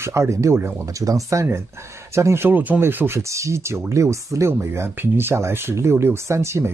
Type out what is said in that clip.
是2.6人，我们就当3人。家庭收入中位数是79646美元，平均下来是6637美。